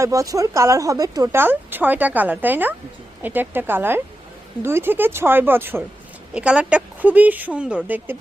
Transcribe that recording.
বছর কালার হবে টোটাল 6টা কালার, তাই না? এটা একটা কালার, 2 থেকে 6 বছর। এই কালারটা খুবই সুন্দর দেখতে।